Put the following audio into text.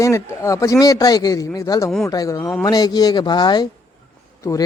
એને પછી મેં ટ્રાય કરી, મેં કીધું હાલ તો હું ટ્રાય કરું. મને એ કહે કે ભાઈ તું.